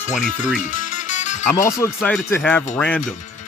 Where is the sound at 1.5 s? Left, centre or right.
Centre.